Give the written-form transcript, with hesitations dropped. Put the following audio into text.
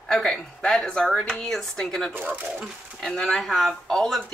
Okay, that is already stinking adorable. And then I have all of